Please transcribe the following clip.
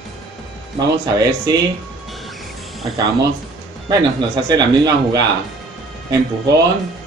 Vamos a ver si acabamos. Bueno, nos hace la misma jugada. Empujón.